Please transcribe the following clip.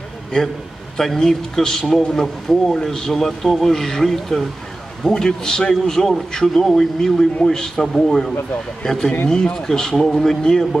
Эта нитка, словно поле золотого жита, будет сей узор чудовый, милый мой, с тобою. Эта нитка, словно небо.